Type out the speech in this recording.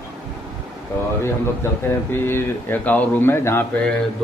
तो अभी हम लोग चलते हैं फिर एक और रूम है जहाँ पे।